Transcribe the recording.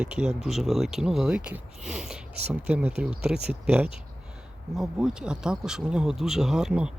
Як дуже великі, ну великі, сантиметрів 35, мабуть, а також у нього дуже гарно.